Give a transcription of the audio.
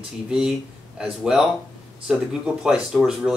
TV as well. So the Google Play Store is really